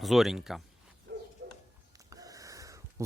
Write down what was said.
Зоренька.